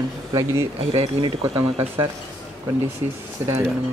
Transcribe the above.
Apalagi di akhir-akhir ini di Kota Makassar kondisi sedang.